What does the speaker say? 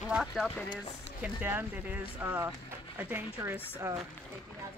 Locked up, it is condemned, it is a dangerous.